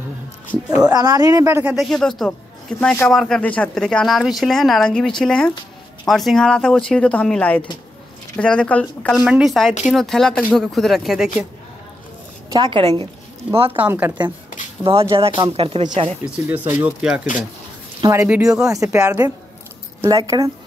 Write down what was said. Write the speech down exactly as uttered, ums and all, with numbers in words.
अनार ही नहीं बैठ कर। देखिए दोस्तों कितना कबाड़ कर दिए छत पे। देखिए अनार भी छिले हैं, नारंगी भी छिले हैं और सिंघाड़ा था वो छील के तो हम ही लाए थे बेचारा। कल कल मंडी से आए, तीनों थैला तक धो के खुद रखे। देखिए क्या करेंगे, बहुत काम करते हैं, बहुत ज़्यादा काम करते हैं बेचारे। इसीलिए सहयोग किया करें। हमारे वीडियो को ऐसे प्यार दें, लाइक करें।